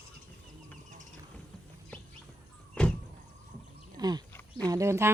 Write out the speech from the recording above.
เดินทาง